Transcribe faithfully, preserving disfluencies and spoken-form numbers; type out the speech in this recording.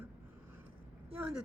Il y a un de